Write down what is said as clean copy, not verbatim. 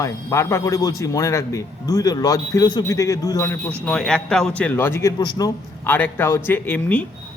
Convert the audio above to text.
বারবার করে বলছি, মনে রাখবে, ফিলোসফি থেকে দুই ধরনের প্রশ্ন হয়, একটা হচ্ছে লজিকের প্রশ্ন আর একটা হচ্ছে এমনি।